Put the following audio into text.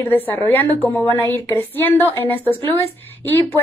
Desarrollando, cómo van a ir creciendo en estos clubes y pues.